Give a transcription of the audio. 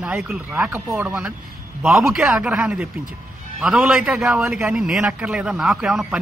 నాయకులు రాకపోవడం అన్నది బాబుకే ఆగ్రహాన్ని తెప్పించింది. పదవులు అయితే కావాలి కానీ నేను అక్కర్లేదా, నాకు ఏమైనా పని.